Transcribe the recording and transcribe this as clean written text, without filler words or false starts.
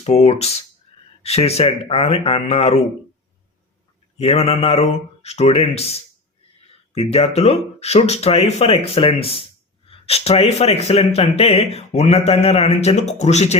Sports. She said, ఆమె అన్నారు. ఏమని అన్నారు? స్టూడెంట్స్, విద్యార్థులు, should strive for excellence. Strive for excellence అంటే ఉన్నతంగా రాణించేందుకు కృషి.